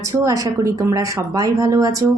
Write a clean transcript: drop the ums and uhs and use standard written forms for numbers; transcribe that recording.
আশা করি তোমরা সবাই ভালো আছো।